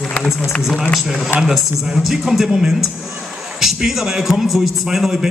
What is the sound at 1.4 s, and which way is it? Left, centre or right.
A man's voice, centre.